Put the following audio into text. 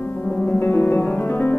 (no speech)